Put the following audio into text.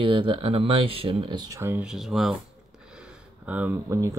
The animation has changed as well. When you